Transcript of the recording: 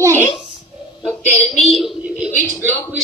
Yes. Now tell me which block we